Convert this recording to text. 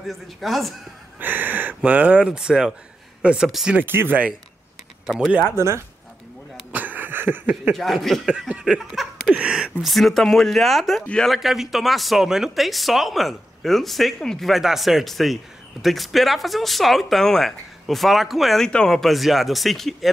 Dentro de casa? Mano do céu. Essa piscina aqui, velho, tá molhada, né? Tá bem molhada, né? Cheio de água. A piscina tá molhada e ela quer vir tomar sol, mas não tem sol, mano. Eu não sei como que vai dar certo isso aí. Vou ter que esperar fazer um sol então, é. Vou falar com ela então, rapaziada. Eu sei que é